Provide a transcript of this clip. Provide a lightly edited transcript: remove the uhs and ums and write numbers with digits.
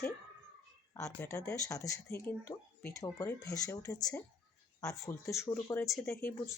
আর batter দেওয়ার সাথে সাথেই কিন্তু পিঠা উপরে ভেসে উঠেছে আর ফুলতে শুরু করেছে দেখেই।